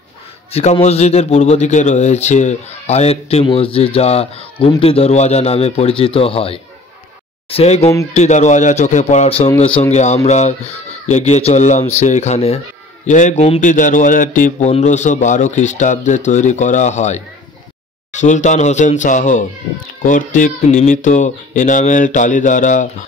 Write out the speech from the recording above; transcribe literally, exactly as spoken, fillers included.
চিকা মসজিদের পূর্ব দিকে রয়েছে আরেকটি মসজিদ, যা গুমটি দরওয়াজা নামে পরিচিত হয়। সেই গুমটি দরওয়াজা চোখে পড়ার সঙ্গে সঙ্গে আমরা এগিয়ে চললাম সেইখানে। এই গুমটি দরওয়াজাটি পনেরোশো বারো খ্রিস্টাব্দে তৈরি করা হয়। সুলতান হোসেন শাহ কর্তৃক নির্মিত এনামেল টালি দ্বারা।